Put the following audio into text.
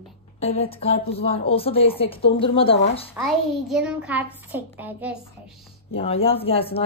Evet, karpuz var. Olsa da yesek. Dondurma da var. Ay canım karpuz çekti arkadaşlar. Ya yaz gelsin.